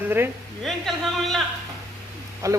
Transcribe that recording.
ಏನ್ ಕೆಲಸನೂ ಇಲ್ಲ. ಅಲ್ಲಿ.